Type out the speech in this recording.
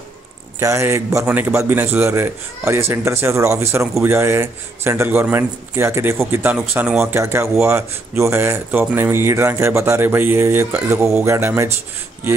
क्या है, एक बार होने के बाद भी नहीं सुधर रहे। और ये सेंटर से थोड़ा ऑफिसरों को भी जाए सेंट्रल गवर्नमेंट के आके देखो कितना नुकसान हुआ, क्या क्या हुआ जो है, तो अपने लीडर क्या बता रहे भाई ये देखो हो गया डैमेज, ये।